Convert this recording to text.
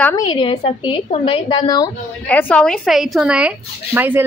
Da Miriam, esse aqui também dá não? É só o enfeito, né? Mas ele